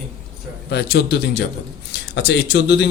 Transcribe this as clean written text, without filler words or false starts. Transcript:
প্রায় 14 দিন যাবত। আচ্ছা, এই 14 দিন।